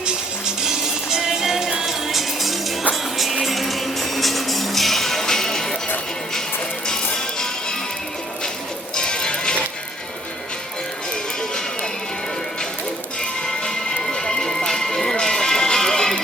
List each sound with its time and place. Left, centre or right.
0.0 s music: centre
6.8 s music: centre
9.0 s music: centre
13.4 s music: centre